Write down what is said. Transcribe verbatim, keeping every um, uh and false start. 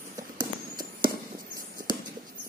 (no speech)